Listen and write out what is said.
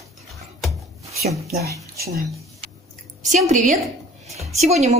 Все, давай, начинаем. Всем привет! Сегодня мы